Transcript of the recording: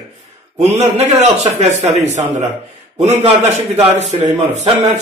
Bunlar nə qədər alçaq vəzifəli insandırlar. Bunun qardaşı Vidadi Süleymanov. Sən mən